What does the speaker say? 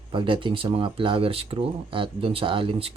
Pagdating sa mga flower screw at doon sa allen.